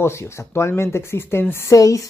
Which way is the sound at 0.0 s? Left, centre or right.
Left.